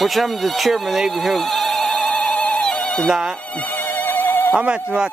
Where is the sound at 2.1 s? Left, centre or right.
Left.